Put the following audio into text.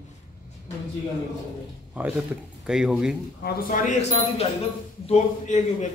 हाँ, तो कई होगी। हाँ, तो सारी एक साथ ही ब्याई तो दो एक।